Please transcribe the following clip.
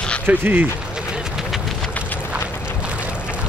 KT.